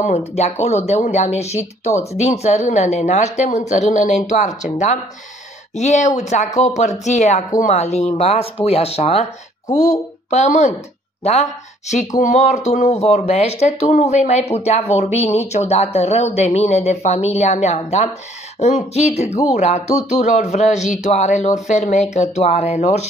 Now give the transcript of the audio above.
De acolo de unde am ieșit toți. Din țărână ne naștem, în țărână ne întoarcem, da? Eu îți acopăr ție acum limba, spui așa, cu pământ, da? Și cu mortul nu vorbește, tu nu vei mai putea vorbi niciodată rău de mine, de familia mea, da? Închid gura tuturor vrăjitoarelor, fermecătoarelor.